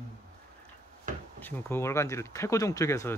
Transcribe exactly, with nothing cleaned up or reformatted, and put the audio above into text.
지금 그 월간지를 태고종 쪽에서.